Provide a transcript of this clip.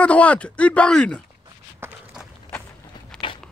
À droite, une par une.